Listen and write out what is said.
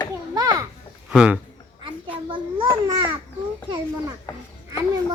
খেলবা? হ্যাঁ। আবদিয়া বললো না আপু খেলবো না। আমি।